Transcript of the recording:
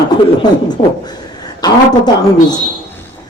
করলে আমার কথা আমি বুঝি।